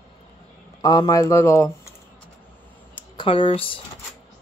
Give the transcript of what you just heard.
All my little cutters.